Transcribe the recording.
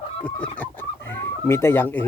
มีแต่อย่างอื่น